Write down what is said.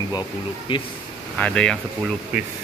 20 piece, ada yang 10 piece.